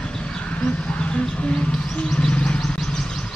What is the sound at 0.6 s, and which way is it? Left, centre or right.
Bird, left.